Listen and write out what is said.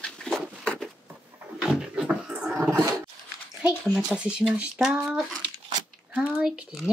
はい、お待たせしました。はい、来てね。